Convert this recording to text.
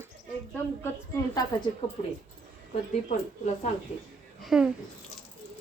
एकदम गच पिळून टाकायचे कपडे कधी पण, तुला सांगते.